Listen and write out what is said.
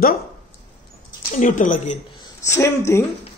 The neutral again. Same thing.